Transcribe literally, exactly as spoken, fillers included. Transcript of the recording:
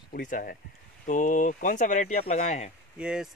उड़ीसा है। तो कौन सा वैरायटी आप लगाए हैं? ये।